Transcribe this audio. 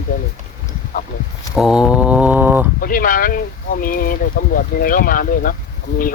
เลยครับเลย โอ้ คนที่มานั้นก็มีตำรวจมีอะไรก็มาด้วยนะมี